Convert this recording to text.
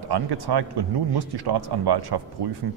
Angezeigt und nun muss die Staatsanwaltschaft prüfen.